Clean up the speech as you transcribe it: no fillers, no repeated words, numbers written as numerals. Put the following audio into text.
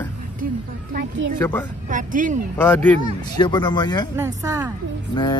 Fadin. Siapa? Fadin. Fadin. Siapa namanya? Nesa.